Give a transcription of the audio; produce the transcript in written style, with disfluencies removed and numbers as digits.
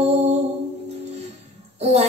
Like.